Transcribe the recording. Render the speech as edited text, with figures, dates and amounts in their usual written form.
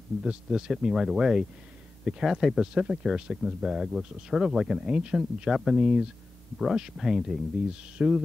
This hit me right away. The Cathay Pacific Air Sickness Bag looks sort of like an ancient Japanese brush painting. These soothing